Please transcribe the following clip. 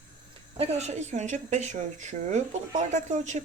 Arkadaşlar ilk önce 5 ölçü. Bunu bardakla.